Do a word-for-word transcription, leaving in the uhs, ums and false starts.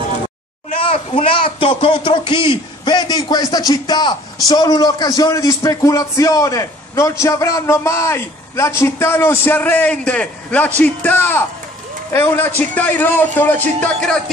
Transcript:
Un atto contro chi vede in questa città solo un'occasione di speculazione. Non ci avranno mai, la città non si arrende, la città è una città in lotta, una città creativa.